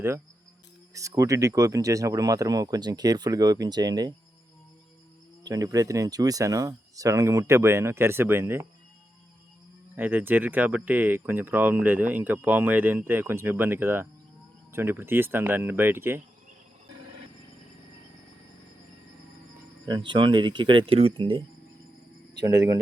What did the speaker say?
Scooty Dick open చేసినప్పుడు మాత్రము కొంచెం కేర్ఫుల్గా ఓపెన్ చేయండి. చూడండి, ఇప్పుడైతే నేను చూశాను, సడన్గా ముట్టేపోయాను, కెరిసిపోయింది. అయితే జెర్రీ కాబట్టి కొంచెం ప్రాబ్లం లేదు, ఇంకా పాము ఏదైతే కొంచెం ఇబ్బంది కదా. చూడండి, ఇప్పుడు తీస్తాను దాన్ని బయటికి. చూడండి, ఇది ఇక్కడే తిరుగుతుంది. చూడండి, ఇదిగోండి.